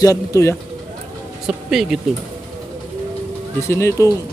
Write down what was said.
Hujan itu ya, sepi gitu. Di sini itu.